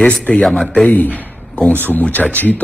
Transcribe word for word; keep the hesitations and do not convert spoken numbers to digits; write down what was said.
Este Giammattei con su muchachito.